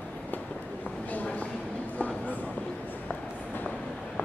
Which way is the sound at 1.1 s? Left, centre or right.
Left.